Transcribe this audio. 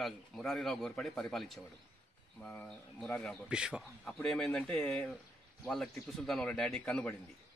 రాజు మురారిరావు ఘోర్పడే పరిపాలించేవాడు. మా మురారిరావు ఘోర్పడే. అప్పుడు ఏమైందంటే వాళ్ళకి టిప్పు సుల్తాన్ వాళ్ళ డాడీ కన్నుబడింది.